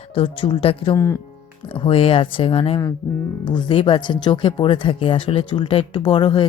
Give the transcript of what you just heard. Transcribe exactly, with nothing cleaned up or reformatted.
তো চুলটা কিরম হয়ে আছে, মানে বুঝতেই পারছেন, চোখে পড়ে থাকে। আসলে চুলটা একটু বড় হয়ে।